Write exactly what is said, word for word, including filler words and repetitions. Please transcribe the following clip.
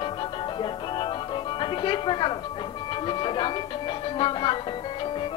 Gel. Hadi geç bakalım. Hadi. Hadi. Mama.